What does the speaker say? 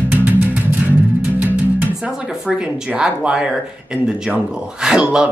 It sounds like a freaking jaguar in the jungle. I love